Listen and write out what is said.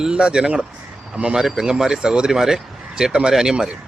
എല്ലാ ജനങ്ങളും, അമ്മമാരെ, പെങ്ങന്മാരെ, സഹോദരിമാരെ, ചേട്ടന്മാരെ, അനിയന്മാരെ.